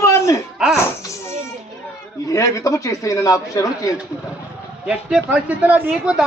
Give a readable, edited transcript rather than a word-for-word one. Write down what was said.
వాణ్ణి ఏ విధము చేసైనా నాకు శరణు చేయించుకుంటాను. ఎట్టి పరిస్థితుల్లో నీకు.